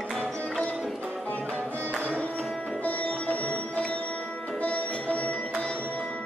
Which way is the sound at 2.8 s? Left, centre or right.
Left.